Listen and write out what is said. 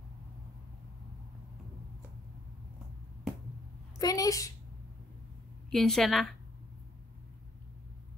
Finish，完成啦。